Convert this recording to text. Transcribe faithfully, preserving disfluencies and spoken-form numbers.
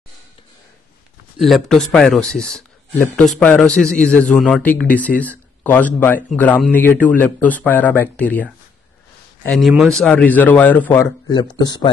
Leptospirosis. Leptospirosis is a zoonotic disease caused by gram-negative Leptospira bacteria. Animals are reservoir for Leptospira.